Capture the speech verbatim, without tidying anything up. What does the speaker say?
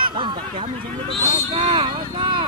Tang, bakyamin sa ito. Oka, oka.